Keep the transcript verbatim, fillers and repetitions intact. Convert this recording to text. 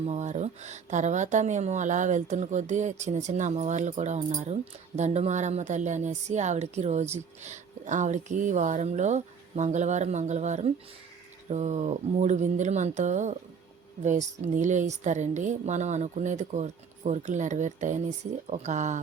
అమ్మవారు. తర్వాత మేము అలా వెళ్తున్న కొద్దీ చిన్న చిన్న అమ్మవార్లు కూడా ఉన్నారు. దండుమారమ్మ తల్లి అనేసి ఆవిడకి రోజు ఆవిడకి వారంలో మంగళవారం మంగళవారం మూడు బిందెలు మనతో వేసి నీళ్ళు వేయిస్తారండి. మనం అనుకునేది కో కోరికలు నెరవేరుతాయి అనేసి ఒక.